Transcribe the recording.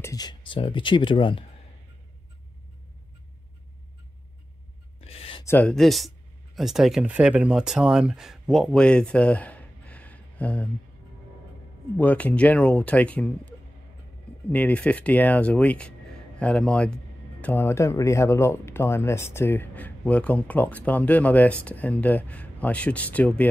So it'd be cheaper to run. So this has taken a fair bit of my time, what with work in general taking nearly 50 hours a week out of my time. I don't really have a lot of time left to work on clocks, but I'm doing my best, and I should still be